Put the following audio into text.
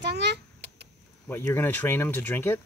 What, you're going to train him to drink it?